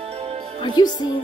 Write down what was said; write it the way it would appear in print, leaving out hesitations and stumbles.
Are you seeing